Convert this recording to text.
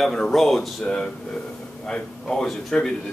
Governor Rhodes, I've always attributed it.